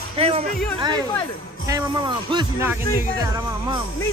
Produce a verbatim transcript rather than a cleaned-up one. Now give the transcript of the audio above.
Hey, my, you a street fighter. Hey, my mama pussy knocking niggas out of my mama.